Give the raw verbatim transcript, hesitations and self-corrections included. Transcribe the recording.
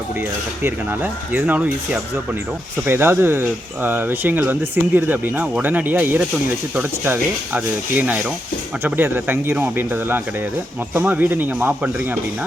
கூடிய சக்தி இருக்கனால எதுனாலும் ஈஸியாக அப்சர்வ் பண்ணிடும். ஸோ இப்போ ஏதாவது அஹ், விஷயங்கள் வந்து சிந்திருது அப்படின்னா உடனடியாக ஈரத்துணி வச்சு தொடச்சிட்டாவே அது க்ளீன் ஆயிரும். மற்றபடி அதில் தங்கிரும் அப்படின்றதெல்லாம் கிடையாது. மொத்தமாக வீடு நீங்கள் மாப் பண்ணுறீங்க அப்படின்னா.